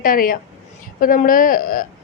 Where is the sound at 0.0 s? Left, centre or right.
Left.